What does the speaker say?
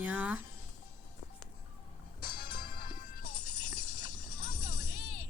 Ya.